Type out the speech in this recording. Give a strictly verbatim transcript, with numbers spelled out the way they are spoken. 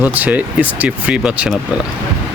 হচ্ছে steep free পাচ্ছেন আপনারা।